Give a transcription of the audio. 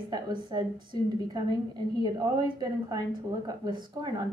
That was said soon to be coming, and he had always been inclined to look with scorn on.